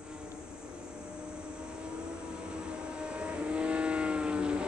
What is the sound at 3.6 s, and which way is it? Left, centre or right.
Vehicle, centre.